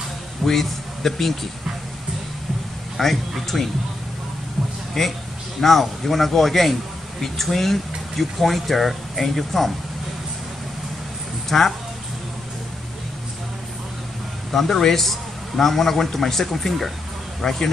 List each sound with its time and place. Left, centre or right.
0.5 s a man's voice: centre
3.0 s a man's voice: centre
5.0 s a man's voice: centre
11.4 s speech: centre
14.5 s a man's voice: centre